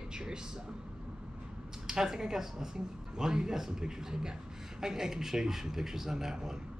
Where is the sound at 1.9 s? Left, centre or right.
Centre.